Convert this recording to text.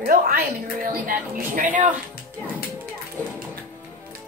I am in really bad condition right now.